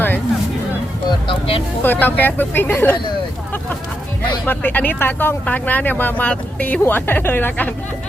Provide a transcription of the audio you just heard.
เปิดเตาแก๊ส เปิดเตาแก๊สปุ๊บปิ้งได้เลย เลย มาตีอันนี้ตากล้องตักนะเนี่ยมาตีหัวได้เลยละกัน